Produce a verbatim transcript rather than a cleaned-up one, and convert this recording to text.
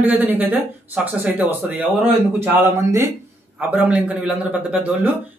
అయితే నీకైతే సక్సెస్ అయితే వస్తుంది. ఎవరో ఎందుకు, చాలా మంది అబ్రహం లింకన్ వీళ్ళందరూ పెద్ద పెద్ద వాళ్ళు.